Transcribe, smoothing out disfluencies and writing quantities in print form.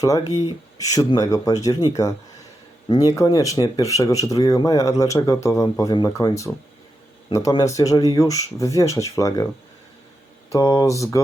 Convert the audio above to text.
Flagi 7 października. Niekoniecznie 1 czy 2 maja, a dlaczego, to wam powiem na końcu. Natomiast jeżeli już wywieszać flagę, to zgodnie